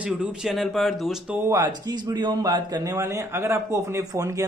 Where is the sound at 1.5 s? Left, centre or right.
Right.